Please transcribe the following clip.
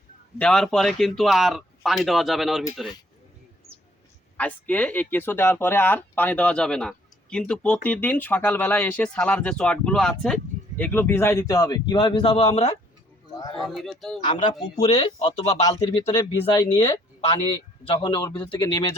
দেওয়ার পরে কিন্তু আর পানি দেওয়া যাবে না ওর ভিতরে। আজকে এই কেঁচো দেওয়ার পরে আর পানি দেওয়া যাবে না, কিন্তু প্রতিদিন সকালবেলা এসে ছালার যে চটগুলো আছে এগুলো ভিজাই দিতে হবে। কিভাবে ভিজাবো আমরা? আমরা পুকুরে অথবা বালতির ভিতরে ভিজাই নিয়ে পানি যখন ওর ভিতর থেকে নেমে।